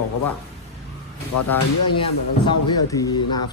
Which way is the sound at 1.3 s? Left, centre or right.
Left.